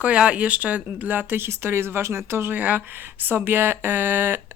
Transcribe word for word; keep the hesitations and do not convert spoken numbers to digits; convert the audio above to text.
Ja jeszcze dla tej historii jest ważne to, że ja sobie e,